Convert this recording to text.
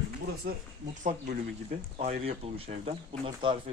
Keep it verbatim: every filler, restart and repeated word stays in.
Burası mutfak bölümü gibi ayrı yapılmış evden. Bunları tarif